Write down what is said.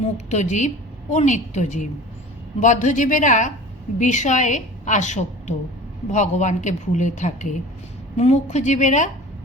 মুক্তজীব ও নিত্যজীব। বদ্ধজীবেরা বিষয়ে আসক্ত, ভগবানকে ভুলে থাকে। মুমুক্ষুজীবেরা